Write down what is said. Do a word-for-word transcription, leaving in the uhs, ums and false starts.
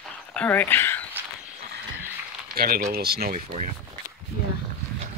All right. Got it a little snowy for you. Yeah.